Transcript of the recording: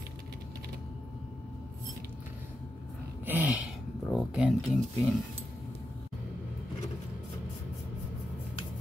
Broken kingpin.